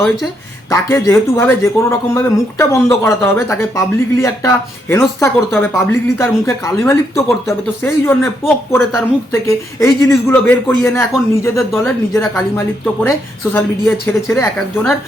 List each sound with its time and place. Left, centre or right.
0.7 s speech: centre